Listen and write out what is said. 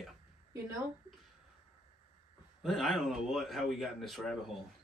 You know? I don't know how we got in this rabbit hole.